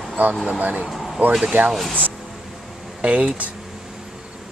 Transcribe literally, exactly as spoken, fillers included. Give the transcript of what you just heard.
On the money. Or the gallons. Eight.